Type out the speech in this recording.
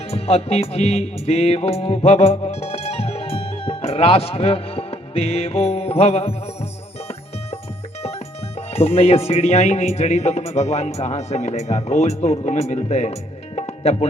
अतिथि देवो भव, राष्ट्र देवो भव। तुमने ये सीढ़ियां ही नहीं चढ़ी तो तुम्हें भगवान कहां से मिलेगा? रोज तो तुम्हें मिलते हैं। त्या।